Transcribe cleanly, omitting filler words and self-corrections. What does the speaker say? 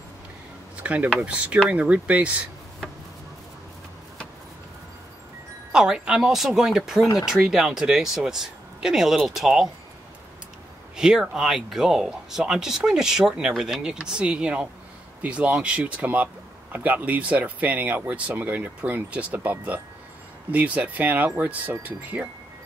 It's kind of obscuring the root base. All right, I'm also going to prune the tree down today, so it's getting a little tall. Here I go. So I'm just going to shorten everything. You can see, you know, these long shoots come up. I've got leaves that are fanning outwards, so I'm going to prune just above the leaves that fan outwards, so to here.